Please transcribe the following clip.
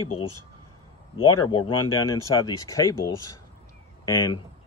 Cables, water will run down inside these cables and